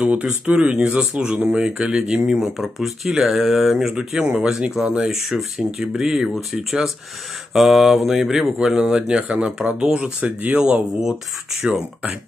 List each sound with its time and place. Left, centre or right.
0.0 s speech: right
0.6 s speech: centre
2.4 s speech: centre
5.1 s speech: centre